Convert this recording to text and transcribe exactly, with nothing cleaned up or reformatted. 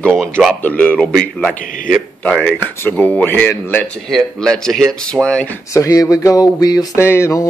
Go and drop the little beat like a hip thing. So go ahead and let your hip, let your hip swing. So here we go, we'll stand on.